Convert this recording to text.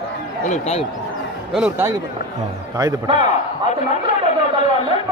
Vellore காகிதப்பட்டறை. காகிதப்பட்டறை.